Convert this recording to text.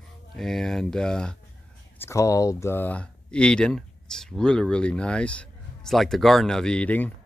And it's called Eden. It's really, really nice. It's like the Garden of Eden.